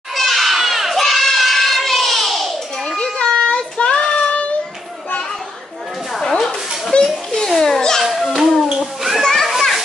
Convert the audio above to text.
Thank you guys. Bye. Oh, thank you. Ooh.